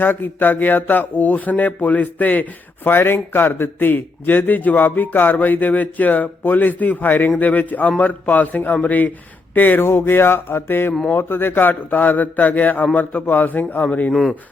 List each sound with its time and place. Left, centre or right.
0.0 s a man's voice: left
2.9 s a man's voice: left
10.0 s a sound: left
11.1 s a man's voice: left
14.1 s a man's voice: centre